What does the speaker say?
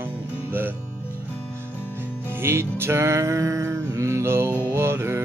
That he turned the water.